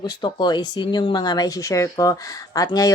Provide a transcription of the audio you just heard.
Gusto ko is yun yung mga mai-share ko. At ngayon,